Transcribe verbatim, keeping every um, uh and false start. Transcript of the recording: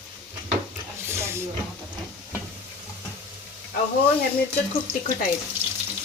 अंगठी काढली बघा हातात. अहो, ह्या मिरच्या खूप तिखट आहेत.